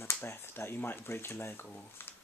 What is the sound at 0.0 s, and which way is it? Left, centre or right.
Speech, left.